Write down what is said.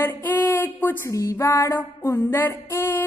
એક પૂંછડી વાળો, ઉંદર એક.